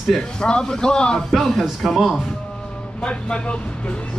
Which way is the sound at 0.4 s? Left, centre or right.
Centre.